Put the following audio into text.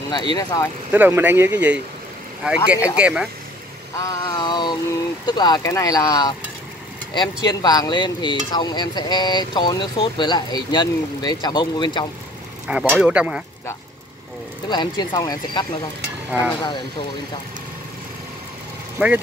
Là ý là sao anh? Tức là mình ăn với cái gì? À, ăn kem hả? À, tức là cái này là em chiên vàng lên thì xong em sẽ cho nước sốt với lại nhân với chà bông vào bên trong. À, bỏ vô trong hả? Dạ. Tức là em chiên xong là em sẽ cắt nó ra. Cắt nó ra rồi em cho vào bên trong. Mấy cái.